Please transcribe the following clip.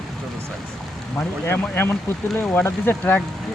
ছোট সাইজ। মানে এমন এমন পুতুলে অর্ডার দিছে ট্রাক।